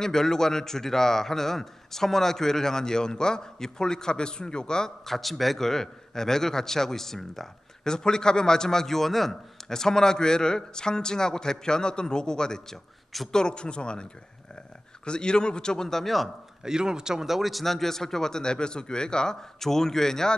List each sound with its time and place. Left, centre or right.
0.0 s a man's voice: centre
15.0 s a man's voice: left
15.9 s speech: centre
16.6 s a man's voice: centre